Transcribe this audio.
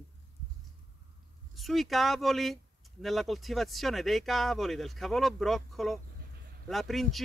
Sui cavoli, nella coltivazione dei cavoli, del cavolo broccolo, la